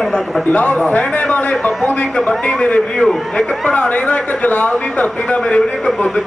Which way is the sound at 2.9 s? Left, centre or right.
Centre.